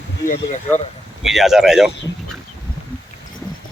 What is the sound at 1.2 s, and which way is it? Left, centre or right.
Speech, centre.